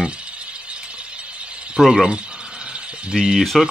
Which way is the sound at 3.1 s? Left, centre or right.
Centre.